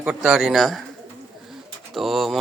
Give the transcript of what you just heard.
করতে পারি না। তো।